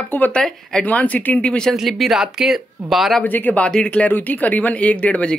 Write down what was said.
आपको पता है advance city intimation slip भी रात के 12 बजे के बाद ही डिक्लेयर हुई थी, करीबन 1-1:30 बजे।